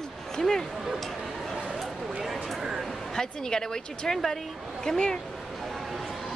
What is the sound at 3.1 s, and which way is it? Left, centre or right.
A woman's voice, centre.